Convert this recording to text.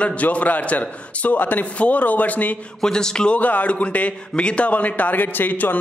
Jofra Archer. So అతని 4 ఓవర్స్ని కొంచెం స్లోగా ఆడుకుంటే మిగతా వాళ్ళని టార్గెట్ చేయొచ్చు అన్న.